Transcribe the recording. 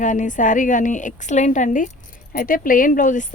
కానీ శారీ కానీ ఎక్సలెంట్ అండి. అయితే ప్లెయిన్ బ్లౌజ్ ఇస్తారు.